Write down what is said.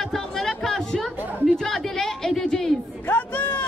Yatanlara karşı mücadele edeceğiz. Kadın!